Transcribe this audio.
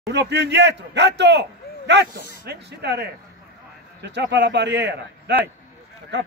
Uno più indietro, gatto! Gatto! Vegni daré. Se ciapa la bariera, dai.